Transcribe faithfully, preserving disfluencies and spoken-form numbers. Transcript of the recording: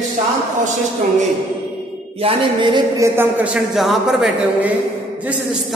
शांत और शिष्ट होंगे, यानी मेरे प्रियतम कृष्ण जहां पर बैठे होंगे, जिस।